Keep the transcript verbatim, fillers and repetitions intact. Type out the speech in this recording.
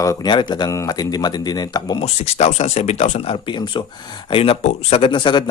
Kunyari, talagang matindi-matindi na yung takbo mo, six thousand, seven thousand R P M. So, ayun na po, sagad na sagad na.